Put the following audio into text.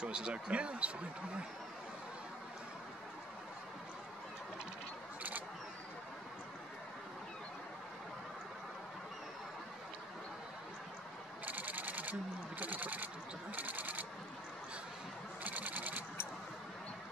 Sure this is okay. Yeah, that's fine, don't worry. I got your predicted today.